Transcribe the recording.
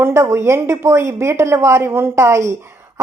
ఉండవు, ఎండిపోయి బీటలు వారి ఉంటాయి.